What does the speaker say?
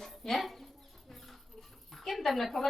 હે, કેમ તમને ખબર?